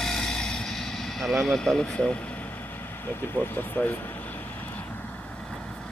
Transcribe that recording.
A lâmina tá no chão. Aqui pode passar aí.